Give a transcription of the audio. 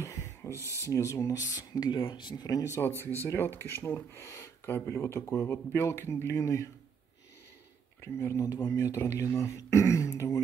Снизу у нас для синхронизации зарядки шнур. Кабель вот такой вот Белкин длинный. Примерно 2 метра длина. Довольно.